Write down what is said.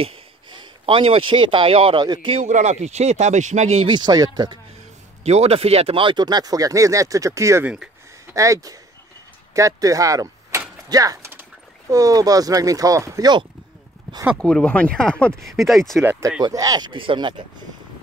Annyi, hogy sétálj arra, ők kiugranak, így sétálba, és megint visszajöttök. Jó, odafigyeltem, ajtót meg fogják nézni, egyszer csak kijövünk. 1, 2, 3. Gyá! Ó, bazd meg, mintha... Jó! Ha kurva anyámat, mintha itt születtek volt. Esküszöm neked.